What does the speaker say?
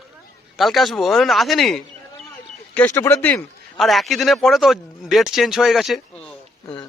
কালকে আসবো। আসেনি কেষ্টপুরের দিন, আর একই দিনে পরে তো ডেট চেঞ্জ হয়ে গেছে। হ্যাঁ।